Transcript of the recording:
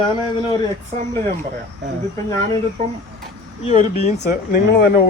ഞാൻ ഇതിനൊരു എക്സാമ്പിൾ ഞാൻ പറയാം. ഞാനിതിപ്പം ഈ ഒരു ബീൻസ് നിങ്ങൾ തന്നെ.